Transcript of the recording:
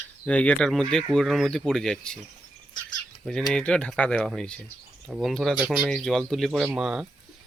ইয়েটার মধ্যে, কুয়োটার মধ্যে পড়ে যাচ্ছে, ওই জন্য এটা ঢাকা দেওয়া হয়েছে। আর বন্ধুরা দেখুন, এই জল তুলে পরে মা।